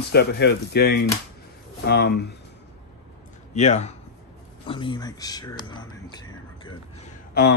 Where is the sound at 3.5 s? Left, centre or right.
Left.